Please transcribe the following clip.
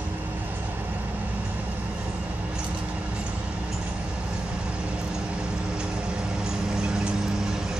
(no speech)